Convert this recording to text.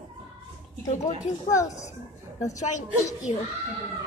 Don't go too close. They'll try and eat you.